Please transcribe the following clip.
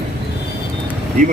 ഈ.